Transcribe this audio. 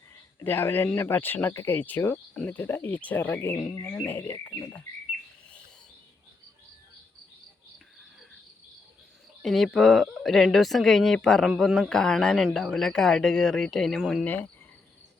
രാവിലെ തന്നെ ഭക്ഷണമൊക്കെ കഴിച്ചു. എന്നിട്ടിതാ ഈ ചിറക് ഇങ്ങനെ നേരെയാക്കുന്നതാണ്. ഇനിയിപ്പോൾ 2 ദിവസം കഴിഞ്ഞ് ഈ പറമ്പൊന്നും കാണാനുണ്ടാവില്ല, കാട് കയറിയിട്ട്. അതിന് മുന്നേ.